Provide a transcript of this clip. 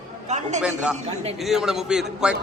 ഉപേന്ദ്ര, ഇത് നമ്മുടെ മുഫീദ്.